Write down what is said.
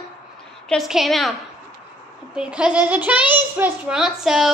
Just came out because it's a Chinese restaurant, so.